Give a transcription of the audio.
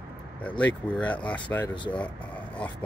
That lake we were at last night is off.